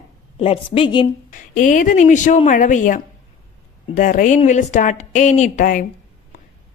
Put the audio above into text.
Let's begin. ഏത് നിമിഷവും മഴ പെയ്യാം. The rain will start any time.